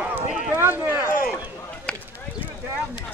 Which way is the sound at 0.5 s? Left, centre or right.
Right.